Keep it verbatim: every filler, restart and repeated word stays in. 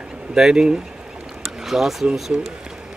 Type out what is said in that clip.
Dining, class rooms.